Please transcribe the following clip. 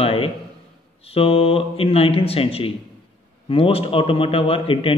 So in 19th century, most automata were intended.